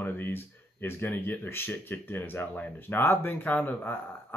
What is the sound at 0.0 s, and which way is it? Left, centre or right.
Speech, left.